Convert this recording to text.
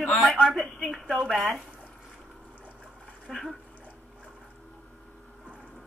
My armpit stinks so bad.